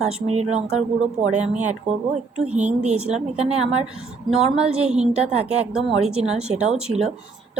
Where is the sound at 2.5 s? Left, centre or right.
Right.